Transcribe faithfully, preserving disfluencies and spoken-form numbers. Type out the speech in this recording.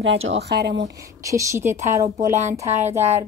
رج آخرمون کشیده تر و بلندتر در.